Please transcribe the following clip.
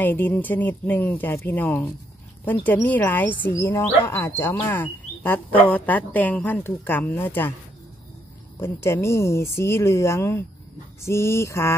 ดินชนิดหนึ่งจ้ะพี่น้อง เพิ่นจะมีหลายสีเนาะ เขาอาจจะเอามาตัดต่อตัดแต่งพันธุกรรมเนาะจ้ะ เพิ่นจะมีสีเหลือง สีขา